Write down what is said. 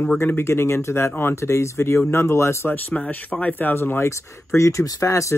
We're going to be getting into that on today's video. Nonetheless, let's smash 5,000 likes for YouTube's fastest.